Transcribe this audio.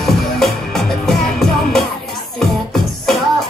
But that don't matter, said I got so.